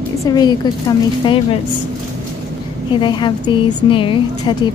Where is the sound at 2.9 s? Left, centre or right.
Centre.